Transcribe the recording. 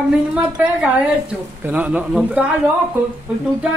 A mí no me pega esto. Que no Tú estás loco, tú estás.